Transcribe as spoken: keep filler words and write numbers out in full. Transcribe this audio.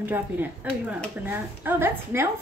I'm dropping it. Oh, you wanna open that? Oh, that's nail.